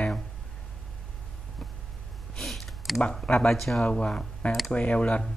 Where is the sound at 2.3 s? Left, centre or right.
Centre.